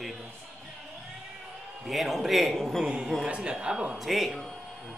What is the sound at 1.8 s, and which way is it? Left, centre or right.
A man's voice, centre.